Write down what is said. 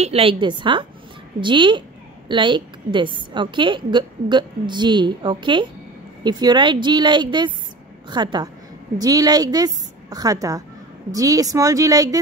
Like this, huh? G like this, okay? G, G, okay? If you write G like this, khata. G like this, khata. G, small g like this.